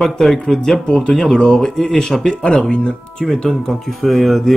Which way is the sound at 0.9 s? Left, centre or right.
Centre.